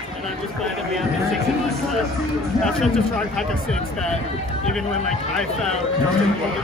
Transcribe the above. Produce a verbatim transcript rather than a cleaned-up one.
And I'm just glad that we have the six of us to have such a strong pack of six that even when like I fell,